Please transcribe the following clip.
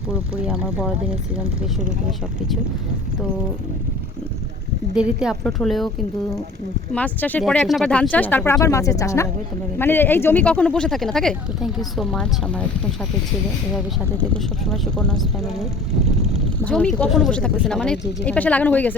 পুরোপুরি আমার বড়দিনের সিজন থেকে শুরু করে সব কিছু। তো দেরিতে আপলোড হলেও কিন্তু মাছ চাষের পরে এখন আবার ধান চাষ, তারপর আবার মাছের চাষ না? মানে এই জমি কখনো বসে থাকে না, থাকে? তো thank you so much আমার এতক্ষণ সাথে ছিলে, এভাবে সাথে থেকো সবসময় সুকন্যাস ফ্যামিলি। জমি কখনো বসে থাকতেছে না, মানে এই পাশে লাগানো হয়ে গেছে।